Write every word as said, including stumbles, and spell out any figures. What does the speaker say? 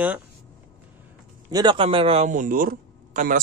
Ini ada kamera mundur, kamera.